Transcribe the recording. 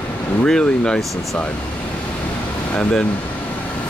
Really nice inside. And then